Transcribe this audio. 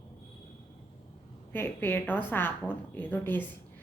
PTO సాపో ఏదోటి వేసి.